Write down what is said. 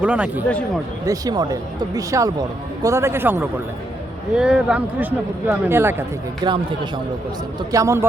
গুলো নাকি দেশি মডেল। দেশি মডেল, তো বিশাল বড়। কোথা থেকে সংগ্রহ করলেন? এ রামকৃষ্ণপুর গ্রামে। এলাকা থেকে, গ্রাম থেকে সংগ্রহ করছেন। তো কেমন?